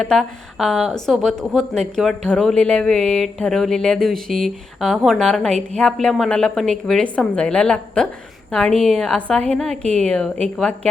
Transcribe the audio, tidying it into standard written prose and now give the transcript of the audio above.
आता सोबत होत नाहीत किंवा ठरवलेल्या वेळेत ठरवलेल्या दिवशी होणार नाहीत, हे आपल्या मनाला पण एक वेळेस समजायला लागतं. आणि असं आहे ना की एक वाक्य.